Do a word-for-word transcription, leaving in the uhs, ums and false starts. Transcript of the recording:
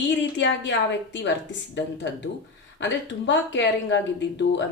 ಈ ರೀತಿಯಾಗಿ ಆ ವ್ಯಕ್ತಿ ವರ್ತಿಸಿದಂಥದ್ದು, ಅಂದರೆ ತುಂಬ ಕೇರಿಂಗ್ ಆಗಿದ್ದಿದ್ದು.